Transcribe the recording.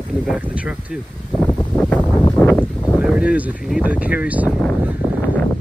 In the back of the truck too. So there it is. If you need to carry some